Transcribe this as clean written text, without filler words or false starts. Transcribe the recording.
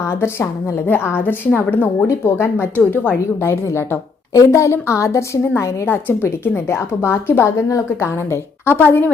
ആദർശാണെന്നുള്ളത്. ആദർശിന് അവിടുന്ന് ഓടിപ്പോകാൻ മറ്റൊരു വഴി ഉണ്ടായിരുന്നില്ല കേട്ടോ. എന്തായാലും ആദർശിനെ നയനയുടെ അച്ഛൻ പിടിക്കുന്നുണ്ട്. അപ്പൊ ബാക്കി ഭാഗങ്ങളൊക്കെ കാണണ്ടേ? അപ്പൊ അതിന്